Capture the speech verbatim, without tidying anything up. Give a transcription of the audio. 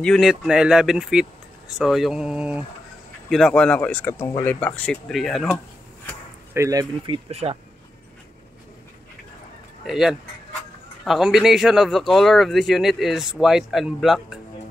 Unit na eleven feet. So yung ginagawa na ko is katong walay back seat diri ano. So eleven feet to siya. Ayan. A combination of the color of this unit is white and black.